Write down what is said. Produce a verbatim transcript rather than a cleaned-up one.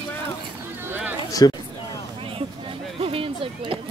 Her hands like.